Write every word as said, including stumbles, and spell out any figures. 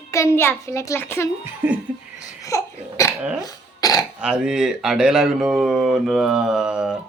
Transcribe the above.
కంది ఆ పిల్లకి లక్షణం. అది ఆ డైలాగ్ నువ్వు నువ్వు.